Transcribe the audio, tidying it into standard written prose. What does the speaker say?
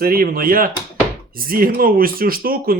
Все рівно я зігнув ось цю штуку.